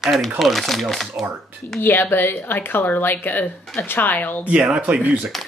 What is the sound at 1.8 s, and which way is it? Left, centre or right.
Speech, left.